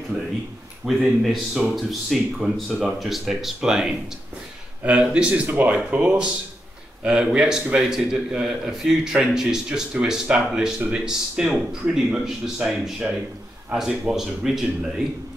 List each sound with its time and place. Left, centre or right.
0.8 s speech: centre
5.0 s a man's voice: centre
5.5 s a man's voice: right; by 14.9 s centre